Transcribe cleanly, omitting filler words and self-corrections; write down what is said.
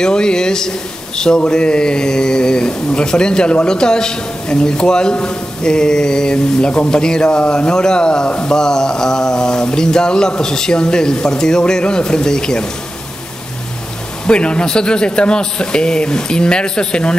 Hoy es sobre referente al balotaje, en el cual la compañera Nora va a brindar la posición del Partido Obrero en el Frente de Izquierda. Bueno, nosotros estamos inmersos en una